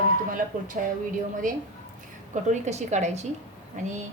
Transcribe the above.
मी तुम्हाला पुढच्या व्हिडिओमध्ये कटोरी कशी काढायची आणि.